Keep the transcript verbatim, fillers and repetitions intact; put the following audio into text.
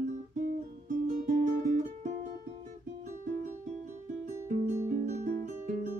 (no speech)